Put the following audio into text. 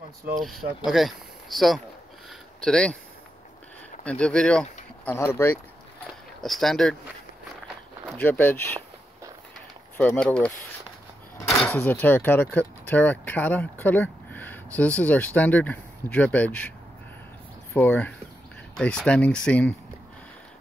Okay, so today in the video on how to break a standard drip edge for a metal roof. This is a terracotta color. So this is our standard drip edge for a standing seam.